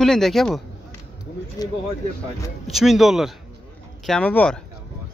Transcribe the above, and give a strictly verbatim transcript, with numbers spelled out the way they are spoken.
Pul endi aka bu? Buni uch ming baho aytyapman aka. uch ming dollar. Kami bor.